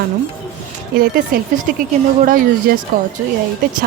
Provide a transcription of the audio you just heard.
ఇదైతే selfie stick కింద కూడా యూజ్ చేసుకోవచ్చు. ఇదైతే.